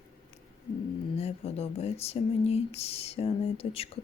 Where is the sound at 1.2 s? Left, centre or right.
Left.